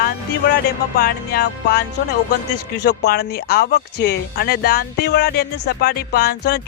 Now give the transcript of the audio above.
દાંતીવાડા ડેમમાં પાણીની આવક 529 ક્યુસેક પાણીની આવક છે અને દાંતીવાડા ડેમની સપાટી 500.